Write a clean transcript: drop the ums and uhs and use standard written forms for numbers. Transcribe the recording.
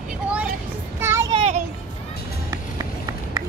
Orange tigers.